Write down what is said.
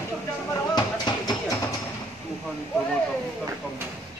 Tuhan, perbuatan kamu.